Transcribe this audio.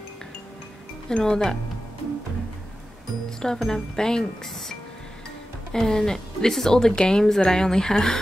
And all that stuff, and I have banks. And this is all the games that I only have.